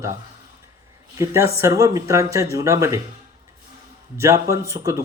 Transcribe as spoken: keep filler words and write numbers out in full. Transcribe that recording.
की त्या सर्व मित्रांच्या जीवनामध्ये ज्या पण सुखदुःख.